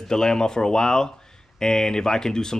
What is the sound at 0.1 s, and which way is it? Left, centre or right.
Speech, left.